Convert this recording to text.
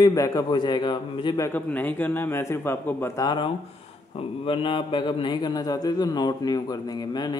Backup हो जाएगा। मुझे बैकअप नहीं करना है, मैं सिर्फ आपको बता रहा हूँ, वरना आप बैकअप नहीं करना चाहते तो not new कर देंगे। मैं नहीं।